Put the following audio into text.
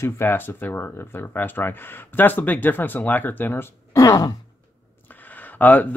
Too fast if they were fast drying. But that's the big difference in lacquer thinners.